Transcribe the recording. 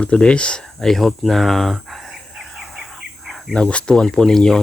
Today's. I hope na nagustuhan po ninyo.